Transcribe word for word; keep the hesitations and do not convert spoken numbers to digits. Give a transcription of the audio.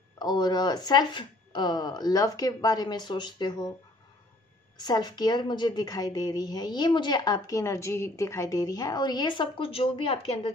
और self love के बारे में सोचते हो, सेल्फ केयर मुझे दिखाई दे रही है। ये मुझे आपकी एनर्जी दिखाई दे रही है और ये सब कुछ जो भी आपके अंदर।